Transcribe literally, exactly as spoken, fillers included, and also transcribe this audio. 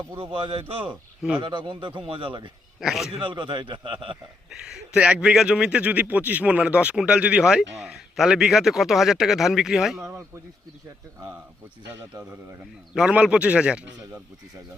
পুরো পাওয়া যায় তো টাকাটা গুনতে খুব মজা লাগে, অরিজিনাল কথা এটা। তো এক বিঘা জমিতে যদি পঁচিশ মন মানে দশ কুইন্টাল যদি হয়, হ্যাঁ। তাহলে বিঘাতে কত হাজার টাকা ধান বিক্রি হয়? নর্মাল পঁচিশ তিরিশ হাজার টাকা। হ্যাঁ, পঁচিশ হাজার টাকা ধরে রাখেন না। নর্মাল পঁচিশ হাজার। বিশ হাজার, পঁচিশ হাজার।